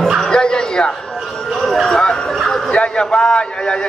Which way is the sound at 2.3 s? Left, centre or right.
Centre.